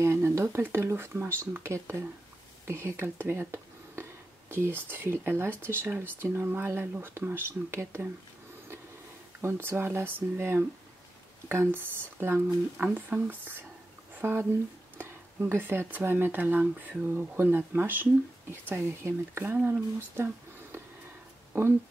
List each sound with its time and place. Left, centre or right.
0.0 s speech: right
9.4 s speech: right
19.6 s speech: centre